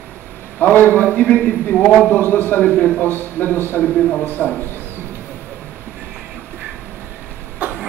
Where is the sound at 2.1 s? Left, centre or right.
Left.